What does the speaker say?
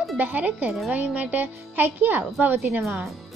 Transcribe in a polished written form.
බැහැර කරවීමට හැකියාව පවතිනවා.